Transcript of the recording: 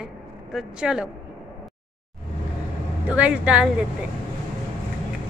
तो चलो तो गाइस डाल देते हैं।